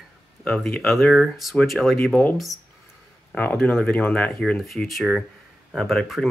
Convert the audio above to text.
of the other SwitchLED bulbs. I'll do another video on that here in the future, but I pretty